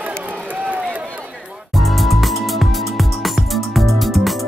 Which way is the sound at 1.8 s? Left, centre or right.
Centre.